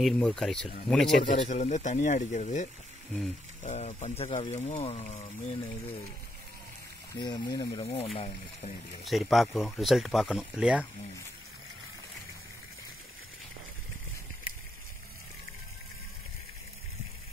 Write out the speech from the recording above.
நீர்மோர் கரைசல் மூணு சேர்த்து கரைசல் வந்து தனியாக அடிக்கிறது. பஞ்சகாவியமும் மீன் இது மீன் அமிலமும் ஒன்றா மிக்ஸ் பண்ணி அடிக்கிறது. சரி, பார்க்குறோம், ரிசல்ட் பார்க்கணும் இல்லையா?